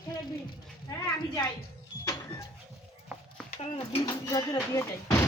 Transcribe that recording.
হ্যাঁ, আমি যাই, দরজাটা দিয়ে যাই।